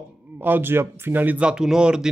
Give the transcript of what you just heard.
Oggi ho finalizzato un ordine.